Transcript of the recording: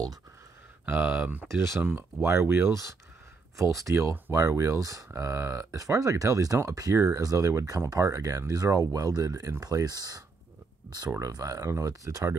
These are some wire wheels, full steel wire wheels. As far as I can tell, these don't appear as though they would come apart again. These are all welded in place, sort of. I don't know. It's hard to